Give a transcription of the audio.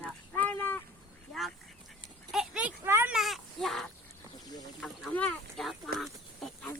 Verme. Yok. Ekmek verme. Yok. Ama yapma. Ekmek.